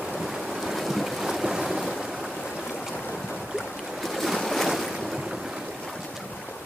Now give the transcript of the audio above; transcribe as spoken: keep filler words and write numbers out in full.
(no speech)